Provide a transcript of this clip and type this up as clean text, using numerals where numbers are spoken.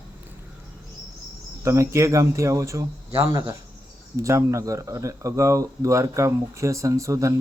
તમે કે ગામથી આવો છો? જામનગર. જામનગર. અને અગાઉ દ્વારકા મુખ્ય સંશોધન.